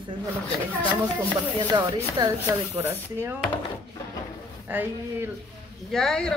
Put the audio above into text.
Eso es lo que estamos compartiendo ahorita, esta decoración. Ahí ya he grabado.